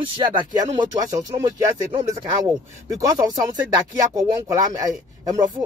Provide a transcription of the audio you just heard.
Hyia dakia no mo atu ahyɛ so na mo hyia sɛ na mo de sɛ kan wɔ because of some say dakia kɔ wɔn nkɔla mmorɔfo.